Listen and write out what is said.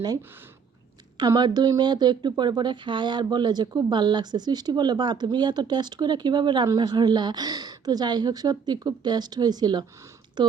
নাই। আমার দুই মেয়ে তো একটু পরে পরে খায় আর বলে যে খুব ভালো লাগছে। সৃষ্টি বলে, বা তুমি এত টেস্ট করে কীভাবে রান্না করলা? তো যাই হোক, সত্যি খুব টেস্ট হয়েছিল। তো।